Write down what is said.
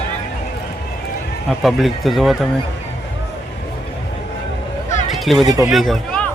આ પબ્લિક તો જુઓ તમે, કેટલી બધી પબ્લિક.